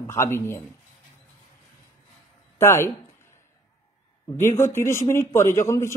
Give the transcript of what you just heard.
ভাবিনি আমি। তাই দীর্ঘ 30 মিনিট পরে যখন দেখছি